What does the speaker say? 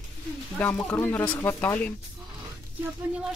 Да, макароны расхватали. Я поняла,